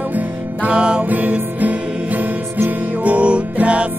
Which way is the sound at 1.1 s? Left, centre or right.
Right.